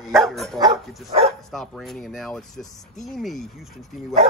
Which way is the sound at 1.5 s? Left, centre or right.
Centre.